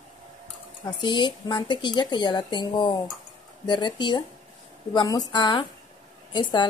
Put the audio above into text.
Así, mantequilla que ya la tengo derretida. Y vamos a estar.